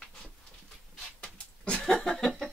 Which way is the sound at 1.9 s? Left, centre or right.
Centre.